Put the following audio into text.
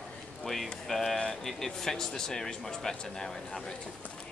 It fits the series much better now, Inhabited.